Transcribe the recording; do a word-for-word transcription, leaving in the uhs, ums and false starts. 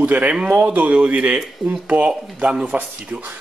E moto, devo dire, un po' danno fastidio.